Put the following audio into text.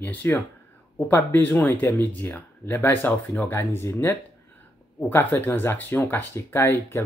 Byen si, ou p ap bezwen yon entèmedyè. Lè bagay sa yo fin òganize nèt, ou ka fè tranzaksyon, ou ka achte kay.